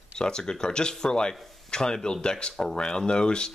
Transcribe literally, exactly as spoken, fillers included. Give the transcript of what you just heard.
So that's a good card, just for like trying to build decks around those.